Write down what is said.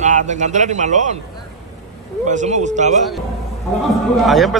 Ah, te encanta el animalón. Por eso me gustaba. Ahí empezó.